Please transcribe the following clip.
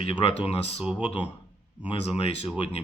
Відібрати у нас свободу. Ми за неї сьогодні.